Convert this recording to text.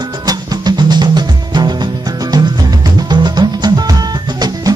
(no speech)